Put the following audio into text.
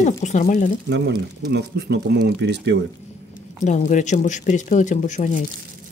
На вкус нормально, да? Нормально. На вкус, но, по-моему, переспелый. Да, он говорит, чем больше переспелый, тем больше воняет.